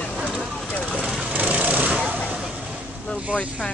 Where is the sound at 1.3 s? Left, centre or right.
Right.